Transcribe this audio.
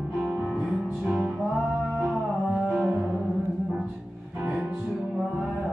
Into my heart, into my